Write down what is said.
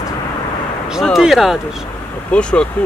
Što ti radiš? A pošao.